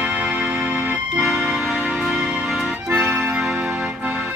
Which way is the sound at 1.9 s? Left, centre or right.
Centre.